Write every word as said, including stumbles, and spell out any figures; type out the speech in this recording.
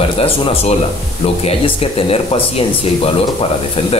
Verdad es una sola, lo que hay es que tener paciencia y valor para defenderla.